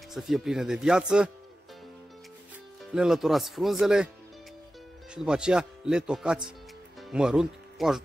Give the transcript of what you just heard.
Să fie pline de viață. Le înlăturați frunzele și după aceea le tocați mărunt cu ajutorul.